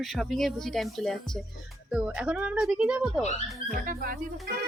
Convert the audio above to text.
শপিংয়ে বেশি টাইম চলে যাচ্ছে। তো এখনও আমরা দেখে যাবো তো।